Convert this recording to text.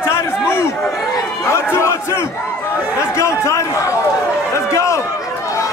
Titus, move. 1, 2, 1, 2. Let's go, Titus. Let's go.